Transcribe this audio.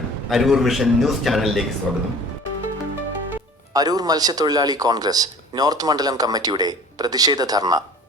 Aroor vision news ചാനലിലേക്ക് സ്വാഗതം. അരൂർ മത്സ്യത്തൊഴിലാളി കോൺഗ്രസ് നോർത്ത് മണ്ഡലം കമ്മിറ്റിയുടെ പ്രതിഷേധ ധർണ.